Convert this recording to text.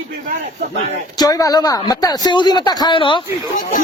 ကျော်ကြီးပါလုံးမမတက်စေဦးစီးမတက်ခိုင်းနော်။